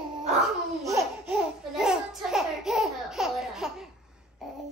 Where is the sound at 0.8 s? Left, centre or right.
Centre.